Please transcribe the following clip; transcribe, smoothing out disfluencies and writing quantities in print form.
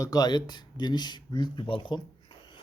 Gayet geniş, büyük bir balkon.